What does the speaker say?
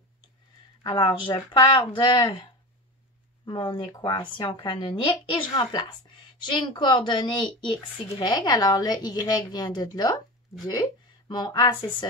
Alors, je pars de mon équation canonique et je remplace. J'ai une coordonnée x, y. Alors, le y vient de là, 2. Mon A, c'est ça.